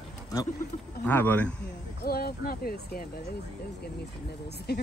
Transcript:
Nope. Hi, buddy. Yeah. Well, not through the skin, but it was giving me some nibbles there.